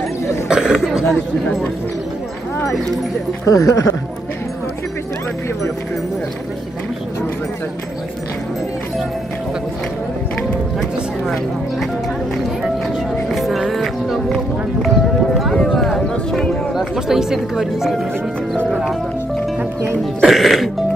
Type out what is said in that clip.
Вообще песня про пиво. Не знаю. Может, они все договорились не приходить.